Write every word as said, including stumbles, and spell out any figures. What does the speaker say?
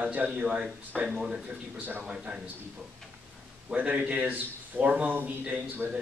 I'll tell you, I spend more than fifty percent of my time is people. Whether it is formal meetings, whether